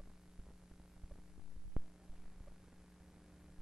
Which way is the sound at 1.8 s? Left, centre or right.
Centre.